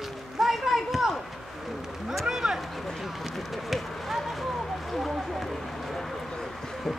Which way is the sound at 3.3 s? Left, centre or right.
Centre.